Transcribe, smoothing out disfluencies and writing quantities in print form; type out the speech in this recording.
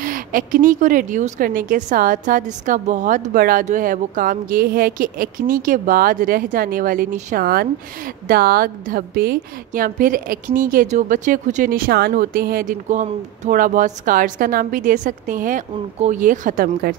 Acne को reduce करने के साथ साथ इसका बहुत बड़ा जो है वो काम ये है कि एक्नी के बाद रह जाने वाले निशान, दाग धब्बे या फिर एक्नी के जो बचे खुचे निशान होते हैं जिनको हम थोड़ा बहुत स्कार्स का नाम भी दे सकते हैं, उनको ये ख़त्म करता।